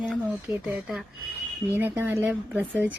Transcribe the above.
ഇങ്ങനെ നോക്കിയിട്ട് കേട്ടാ. മീനൊക്കെ നല്ല പ്രസവിച്ച്.